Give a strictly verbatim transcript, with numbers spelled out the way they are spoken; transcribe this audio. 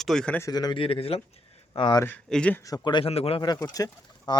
তো এখানে সেজন্য আমি দিয়ে রেখেছিলাম। আর এই যে সব কটা এখান থেকে ঘোরাফেরা করছে। আর।